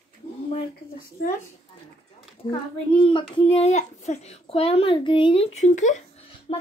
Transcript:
Arkadaşlar, kahvenin makineye koyamaz Granny çünkü.